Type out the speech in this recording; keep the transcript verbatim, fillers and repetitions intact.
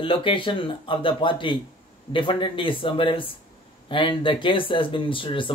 Location of the party defendant is somewhere else and the case has been instituted.